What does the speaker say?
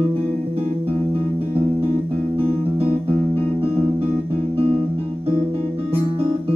(no speech)